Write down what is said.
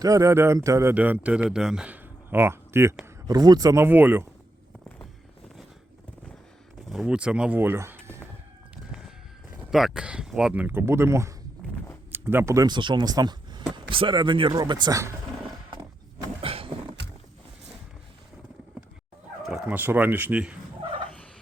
Та-да-дан, та-да-дан, та-да-дан. А, ті рвуться на волю. Рвуться на волю. Так, ладненько, будемо. Йдемо подивимося, що у нас там всередині робиться. Так, наш ранішній.